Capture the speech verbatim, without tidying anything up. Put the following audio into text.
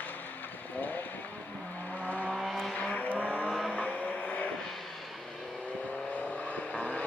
(no speech)